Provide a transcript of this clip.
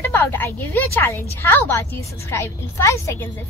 What about I give you a challenge? How about you subscribe in 5 seconds? If